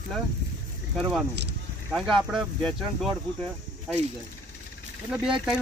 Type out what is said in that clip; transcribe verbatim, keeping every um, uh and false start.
એટલે કરવાનું, કારણ કે આપણે ઢેચણ દોઢ ફૂટે આવી જાય એટલે બે ત્રણ.